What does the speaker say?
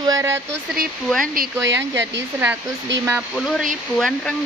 200 ribuan digoyang jadi 150 ribuan.